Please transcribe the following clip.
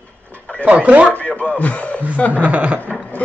Parkour!